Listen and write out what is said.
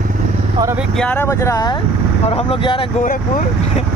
और अभी 11 बज रहा है और हम लोग जा रहे हैं गोरखपुर।